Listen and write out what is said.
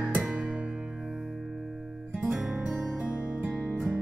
(no speech)